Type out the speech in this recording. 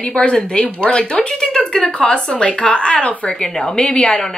Bars and they were like, don't you think that's gonna cause some like, I don't freaking know. Maybe, I don't know.